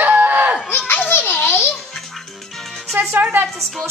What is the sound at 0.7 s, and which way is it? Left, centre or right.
Baby laughter, left.